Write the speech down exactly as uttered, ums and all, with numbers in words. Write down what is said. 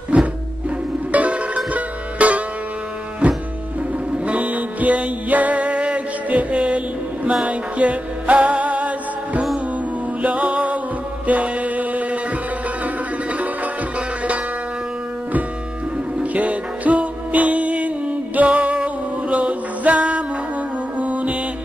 می‌گه یک دل مگه از پولاده که تو این دور و زمونه.